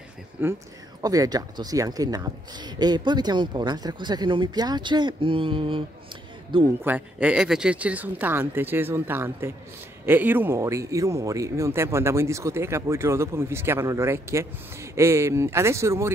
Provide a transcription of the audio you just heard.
Ho viaggiato, sì, anche in nave. E poi vediamo un po' un'altra cosa che non mi piace. Dunque, ce ne sono tante, ce ne sono tante. I rumori, i rumori. Io un tempo andavo in discoteca, poi il giorno dopo mi fischiavano le orecchie. E adesso i rumori.